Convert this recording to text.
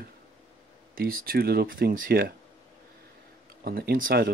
These two little things here on the inside.